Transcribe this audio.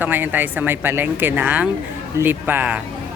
Ngayon tayo sa may palengke ng Lipa.